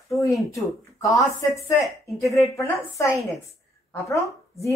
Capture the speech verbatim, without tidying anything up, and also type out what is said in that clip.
Two into cos எக்ஸை integrate பண்ணால் sine x, அப்புறம்.